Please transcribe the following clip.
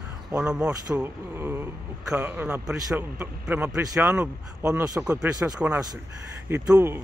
Onom mostu prema Prisjanu, odnosno kod Prisjanskog naselja. I tu